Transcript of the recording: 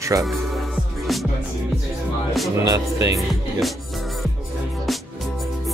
Truck. Nothing. Yeah.